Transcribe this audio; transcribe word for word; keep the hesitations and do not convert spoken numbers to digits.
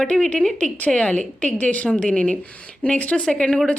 కాబట్టి వీటిని టిక్ చేయాలి. టిక్ చేసినాం దీనిని. నెక్స్ట్ సెకండ్ కూడా.